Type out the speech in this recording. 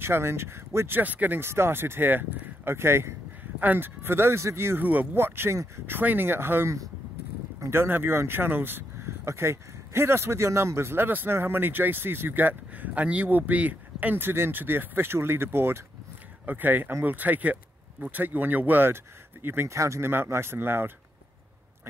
Challenge. We're just getting started here, okay? And for those of you who are watching, training at home, and don't have your own channels, okay, hit us with your numbers. Let us know how many JCs you get, and you will be entered into the official leaderboard, okay? And we'll take you on your word that you've been counting them out nice and loud.